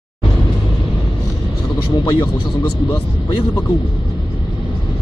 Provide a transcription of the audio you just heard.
Сейчас только чтобы он поехал, сейчас он газку даст. Поехали по кругу.